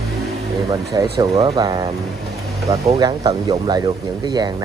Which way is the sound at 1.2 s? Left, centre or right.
Centre.